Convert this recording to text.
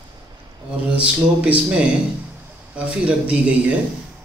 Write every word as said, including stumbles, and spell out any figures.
और स्लोप इसमें काफ़ी रख दी गई है।